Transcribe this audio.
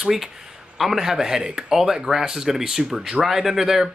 Week, I'm gonna have a headache. All that grass is gonna be super dried under there.